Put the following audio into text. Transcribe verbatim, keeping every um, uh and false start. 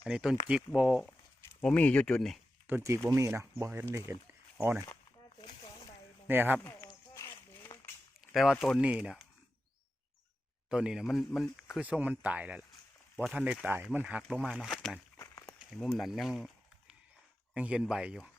อันนี้ต้นจิกโบ โบมีอยู่จุดนี่ต้นจิกโบมีนะบ่เห็นได้เห็นอ๋อนั่น เนี่ยครับ แต่ว่าต้นนี้เนี่ย ต้นนี้เนี่ยมันมันคือทรงมันตายแล้วล่ะบ่ท่านได้ตายมันหักลงมาเนาะนั่น ไอ้มุมนั้นยัง ยังเห็นใบอยู่